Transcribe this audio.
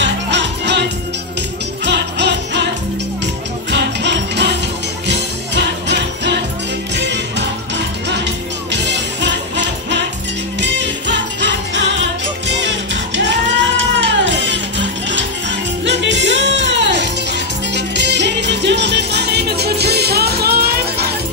Hot, hot, hot, hot, hot, hot, hot, hot, hot, hot, hot, hot, hot, hot, hot, hot, hot, hot, hot. Yes! Looking good! Ladies and gentlemen, my name is Patrice Hawthorne.